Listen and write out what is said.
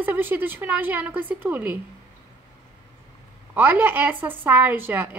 Seu vestido de final de ano com esse tule. Olha essa sarja,